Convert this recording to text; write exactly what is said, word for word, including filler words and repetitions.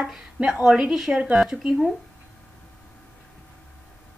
मैं already share कर चुकी हूँ।